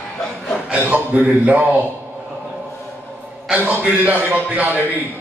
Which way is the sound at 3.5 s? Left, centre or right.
Right.